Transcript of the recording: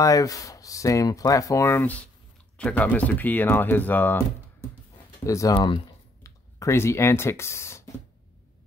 Same platforms. Check out Mr. P and all his crazy antics.